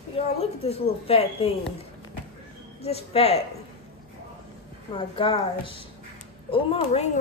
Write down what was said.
Y'all, look at this little fat thing. Just fat. My gosh. Oh, my ring.